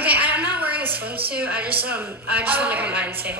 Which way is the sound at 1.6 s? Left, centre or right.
Right.